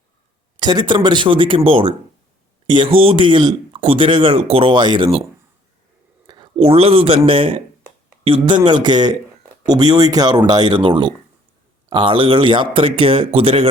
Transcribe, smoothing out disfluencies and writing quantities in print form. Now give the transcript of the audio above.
ചരിത്രം പരിശോധിക്കുമ്പോൾ യഹൂദിയയിൽ കുതിരകൾ കുറവായിരുന്നു. ഉള്ളത് തന്നെ യുദ്ധങ്ങൾക്ക് ഉപയോഗിക്കാറുണ്ടായിരുന്നുള്ളൂ. ആളുകൾ യാത്രയ്ക്ക് കുതിരകൾ.